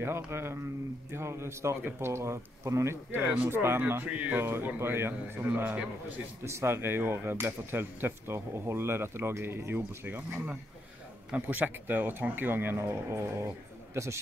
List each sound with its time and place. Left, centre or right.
0.0 s a man's voice: right